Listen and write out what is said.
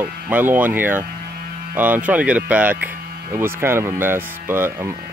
My lawn here. I'm trying to get it back. It was kind of a mess, but I'm